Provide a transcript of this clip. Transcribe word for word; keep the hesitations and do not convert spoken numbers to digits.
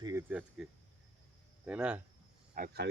গেছে আজকে, তাই না? আর খালি।